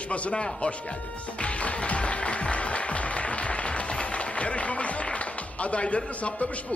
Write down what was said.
Yarışmasına hoş geldiniz. Yarışmamızın adaylarını saptamış.